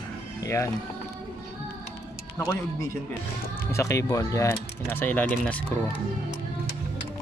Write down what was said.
Ayan. Naku yung ignition ko. Yung sa cable, yan. Yung nasa ilalim na screw.